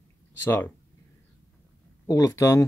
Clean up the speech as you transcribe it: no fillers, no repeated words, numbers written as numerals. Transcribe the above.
So, all I've done